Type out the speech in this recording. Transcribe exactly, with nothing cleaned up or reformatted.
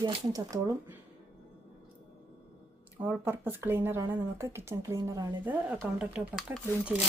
ഗ്യാസും ചത്തോളും. All purpose ക്ലീനറാണ് നമുക്ക്, kitchen ക്ലീനറാണിത്. Counter ടോപ്പൊക്കെ clean ചെയ്യാൻ.